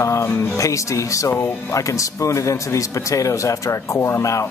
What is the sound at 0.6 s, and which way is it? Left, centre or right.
Speech, left.